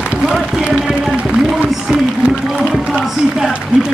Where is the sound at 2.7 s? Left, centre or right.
Centre.